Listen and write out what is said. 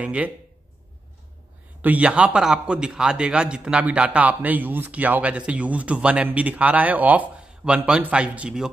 तो यहां पर आपको दिखा देगा जितना भी डाटा आपने यूज किया होगा, जैसे यूज्ड 1 MB दिखा रहा है ऑफ 1.5 GB।